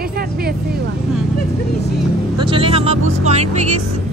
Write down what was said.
मेरे साथ भी ऐसे ही हुआ। तो चले हम अब उस पॉइंट पे, ये।